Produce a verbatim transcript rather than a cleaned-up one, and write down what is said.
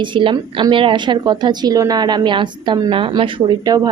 ছিলাম। আমি আর আসার কথা ছিল না, আর আমি আসতাম না, আমার শরীরটাও।